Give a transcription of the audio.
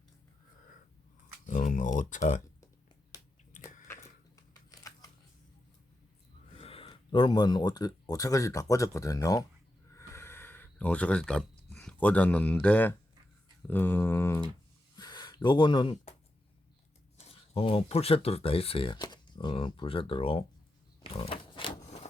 5차. 여러분 5차까지 다 꽂았거든요. 5차까지 다 꽂았는데, 요거는 풀세트로 다 있어요. 풀세트로.